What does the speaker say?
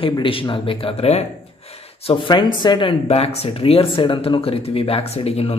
Hybridisation ಆಗಬೇಕಾದ್ರೆ, so front side and back side, rear side ಅಂತಲೂ ಕರಿತೀವಿ ಬ್ಯಾಕ್ ಸೈಡಿಗೆ. ಇನ್ನೊಂದು.